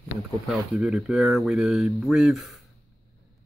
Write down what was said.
At Copel TV Repair with a brief